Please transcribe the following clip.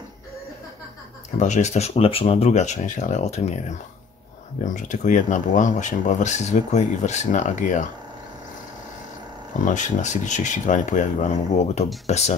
Chyba że jest też ulepszona druga część, ale o tym nie wiem. Wiem, że tylko jedna była, właśnie była w wersji zwykłej i wersji na AGA. Ona się na CD32 nie pojawiła, no bo byłoby to bez sensu.